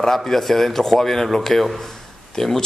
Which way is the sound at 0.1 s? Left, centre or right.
Centre.